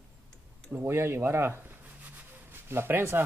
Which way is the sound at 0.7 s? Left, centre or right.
Right.